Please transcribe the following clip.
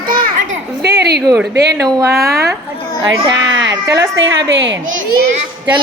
Very good, બે નવ્વા 18. ચલો સ્નેહાબેન, ચલો.